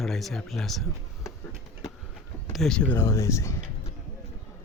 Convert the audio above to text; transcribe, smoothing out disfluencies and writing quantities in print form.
चढायचं आहे आपल्याला असं त्या शिखरावर जायचं आहे.